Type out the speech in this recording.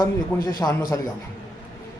1996 साली झाला.